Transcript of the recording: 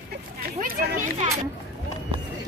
Where'd you get that?